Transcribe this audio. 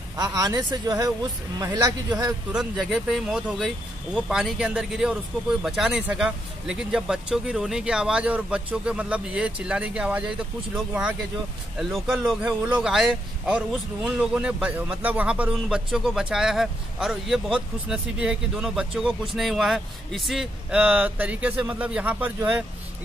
आने से जो है उस महिला की जो है तुरंत जगह पे ही मौत हो गई। वो पानी के अंदर गिरी और उसको कोई बचा नहीं सका। लेकिन जब बच्चों की रोने की आवाज़ और बच्चों के मतलब ये चिल्लाने की आवाज़ आई तो कुछ लोग वहाँ के जो लोकल लोग हैं वो लोग आए और उन लोगों ने मतलब वहाँ पर उन बच्चों को बचाया है। और ये बहुत खुशनसीबी है कि दोनों बच्चों को कुछ नहीं हुआ है। इसी तरीके से मतलब यहाँ पर जो है।